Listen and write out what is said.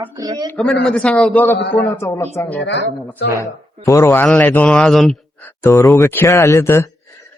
Comment मध्ये सांगा, दोघा कोणाचा व्लॉग चांगला वाटतो तुम्हाला. पोरं आला नाही म्हणून अजून तो रोग खेळ आले तर.